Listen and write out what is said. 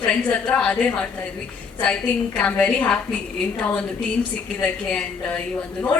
Friends ಹತ್ರ ಅದೇ ಮಾಡ್ತಾ ಇದ್ವಿ. So I think I am very happy ಇಂಥ ಒಂದು ಟೀಮ್ ಸಿಕ್ಕಿದ್ದಕ್ಕೆ. ಆ್ಯಂಡ್ ಈ ಒಂದು ನೋಡಿ.